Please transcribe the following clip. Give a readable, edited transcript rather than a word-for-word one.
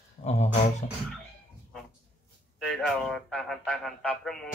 ହଉ ସାର୍। ତାପରେ ମୁଁ।